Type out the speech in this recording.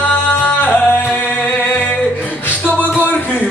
Чтобы горькою.